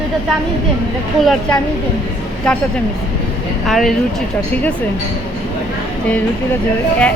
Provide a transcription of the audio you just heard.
এটা চামিচ দেন, এটা খোলার চামিচ দেন, কাঁচা চামিচ। আর এই রুটিটা, ঠিক আছে, এই রুটিটা।